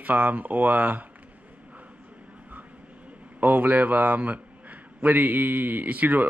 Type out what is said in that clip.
Farm or whatever, where the